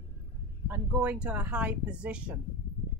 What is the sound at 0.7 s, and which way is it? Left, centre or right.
Speech, right.